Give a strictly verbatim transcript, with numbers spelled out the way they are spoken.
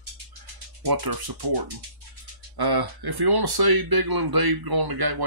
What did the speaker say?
What they're supporting. Uh, if you wanna see, dig a little deep, go on the Gateway.